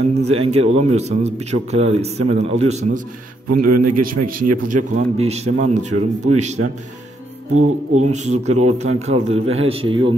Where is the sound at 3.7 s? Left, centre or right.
Right.